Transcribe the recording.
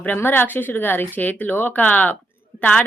బ్రహ్మ రాక్షసుడు గారి చేతిలో ఒక తాడు.